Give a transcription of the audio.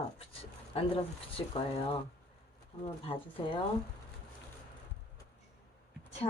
만들어서 붙일 거예요. 한번 봐주세요.